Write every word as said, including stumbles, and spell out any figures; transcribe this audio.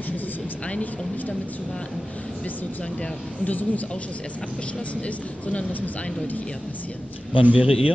Ausschusses uns einig, auch nicht damit zu warten, bis sozusagen der Untersuchungsausschuss erst abgeschlossen ist, sondern das muss eindeutig eher passieren. Wann wäre eher?